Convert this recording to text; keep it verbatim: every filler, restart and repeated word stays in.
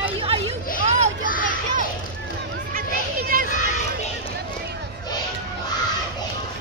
Are you, are you, oh, yo, wait, yo. I think he does. I think he does.